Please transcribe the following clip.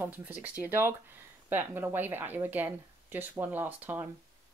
Quantum physics to your dog, but I'm going to wave it at you again just one last time.